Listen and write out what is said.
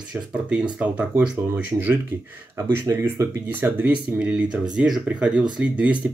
Сейчас протеин стал такой, что он очень жидкий. Обычно лью 150-200 мл. Здесь же приходилось лить 200.